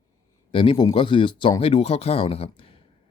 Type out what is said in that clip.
แต่นี่ผมก็คือส่องให้ดูคร่าวๆนะครับ